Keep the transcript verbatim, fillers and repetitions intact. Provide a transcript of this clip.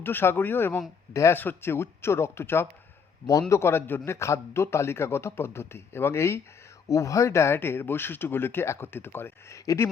সাগরীয় এবং ড্যাশ হচ্ছে উচ্চ রক্তচাপ বন্ধ করার জন্য খাদ্য তালিকাগত পদ্ধতি এবং এই উভয় ডায়েটের বৈশিষ্ট্যগুলিকে একত্রিত করে। এটি।